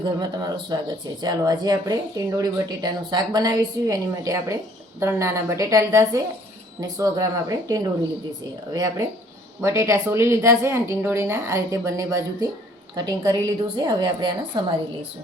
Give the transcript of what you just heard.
ઘરમાં તમારું સ્વાગત છે. ચાલો, આજે આપણે ટીંડોળી બટેટાનું શાક બનાવીશું. એની માટે આપણે 3 નાના બટેટા લીધા છે અને 100 ગ્રામ આપણે ટીંડોળી લીધી છે. હવે આપણે બટેટા સોલી લીધા છે અને ટીંડોળીના આ રીતે બંને બાજુથી કટિંગ કરી લીધું છે. હવે આપણે આને સમારી લઈશું.